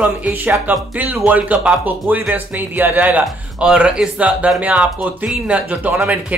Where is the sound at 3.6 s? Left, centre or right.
Centre.